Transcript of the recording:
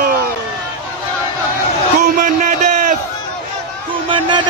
Ku mën na def, ku mën na.